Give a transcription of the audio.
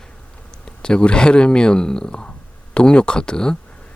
자, 그리고 헤르미온 동료 카드.